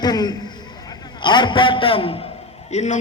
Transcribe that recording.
ஆர்ப்பாட்டம் இன்னும்.